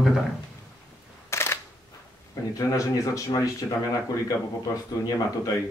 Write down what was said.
Pytania. Panie trenerze, nie zatrzymaliście Damiana Kuliga, bo po prostu nie ma tutaj